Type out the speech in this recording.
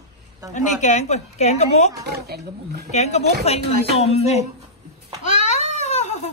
อันนี้แกงกระบุก แกงกระบุกใส่อึ่งส้มนี่ ว้าว